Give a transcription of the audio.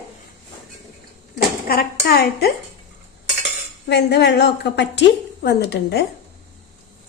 കറക്റ്റായിട്ട് വെന്ത് വെള്ളമൊക്കെ പറ്റി വന്നിട്ടുണ്ട്.